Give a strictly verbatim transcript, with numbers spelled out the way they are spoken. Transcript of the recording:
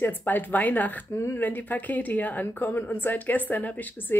Jetzt bald Weihnachten, wenn die Pakete hier ankommen, und seit gestern habe ich gesehen,